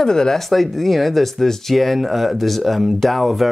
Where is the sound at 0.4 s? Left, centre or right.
Centre.